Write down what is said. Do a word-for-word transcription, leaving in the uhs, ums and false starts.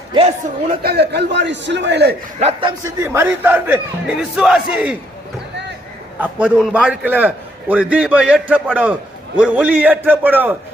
இயேசு உனக்காக கல்வாரி சிலுவையிலே ரத்தம் சிந்தி மரித்தார் என்று நீ விசுவாசி. அப்போது உன் வாழ்க்கையில ஒரு தீபம் ஏற்றப்படும், ஒரு ஒளி ஏற்றப்படும்.